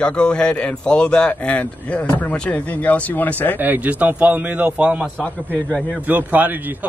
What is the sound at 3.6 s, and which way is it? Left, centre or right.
A man's voice, right.